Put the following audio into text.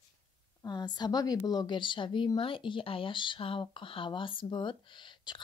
Сабаби блогершавии ман и ая шавқ, ҳавас буд. Чӣ.